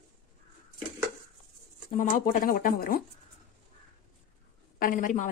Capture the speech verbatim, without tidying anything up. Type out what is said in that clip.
நம்ம மாவு போட்டால் தாங்க ஒட்டாமல் வரும். பாருங்க, இந்த மாதிரி மாவு.